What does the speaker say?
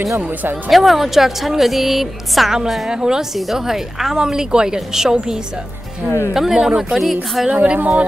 都唔會上場。因為我着親嗰啲衫咧，好多時都係啱啱呢季嘅 show piece 啊。咁你諗下嗰啲係咯，嗰啲 model。